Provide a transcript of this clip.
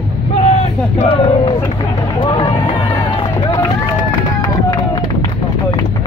Mexico!